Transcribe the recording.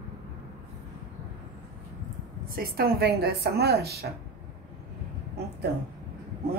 Vocês estão vendo essa mancha? Então,